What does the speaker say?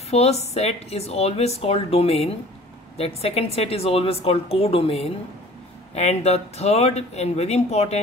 First set is always called domain, that second set is always called codomain, and the third and very important